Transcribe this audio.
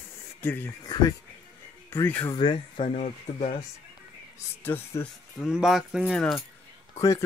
Give you a quick brief of it if I know it's the best. It's just this unboxing and a quick.